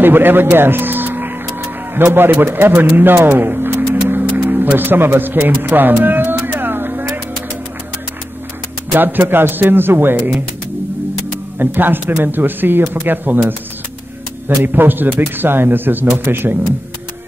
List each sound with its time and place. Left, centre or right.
0.0 s speech: right
3.0 s a sound: right
8.9 s speech: right
11.5 s speech: right
14.6 s speech: right